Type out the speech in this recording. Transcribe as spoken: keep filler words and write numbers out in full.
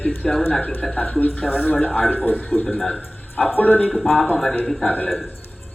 ఇచ్చావు, నాకు ఇంకా తక్కువ ఇచ్చావని వాళ్ళు ఆడిపోసుకుంటున్నారు. అప్పుడు నీకు పాపం అనేది తగలదు.